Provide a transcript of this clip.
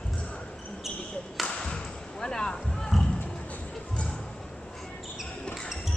Un petit décalé. Voilà.